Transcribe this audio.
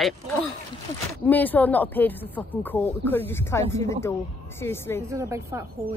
May as well not have paid for the fucking court. We could have just climbed through the door. Seriously. There's a big fat hole.